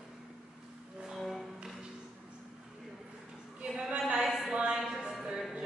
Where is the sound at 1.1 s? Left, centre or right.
Centre.